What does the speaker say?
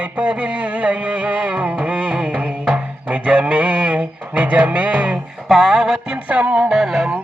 நினைப்பதில்லையே. நிஜமே நிஜமே பாவத்தின் சம்பளம்.